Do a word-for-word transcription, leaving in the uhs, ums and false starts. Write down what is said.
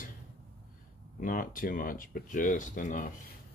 Not too much, but just enough.